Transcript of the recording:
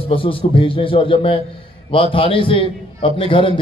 Buses को भेजने से। और जब मैं वहाँ थाने से अपने घर।